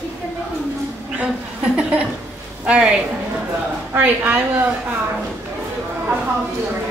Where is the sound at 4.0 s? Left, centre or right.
Right.